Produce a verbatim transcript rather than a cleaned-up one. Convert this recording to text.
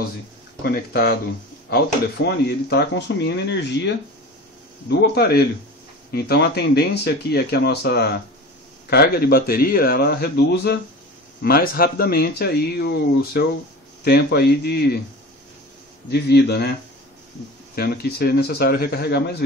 Conectado ao telefone, ele está consumindo energia do aparelho. Então a tendência aqui é que a nossa carga de bateria ela reduza mais rapidamente aí o seu tempo aí de, de vida, né? Tendo que ser necessário recarregar mais vezes.